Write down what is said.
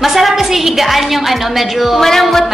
Masarap kasi higaan yung ano, medyo malambot.